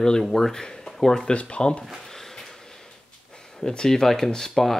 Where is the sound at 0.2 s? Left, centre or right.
Centre.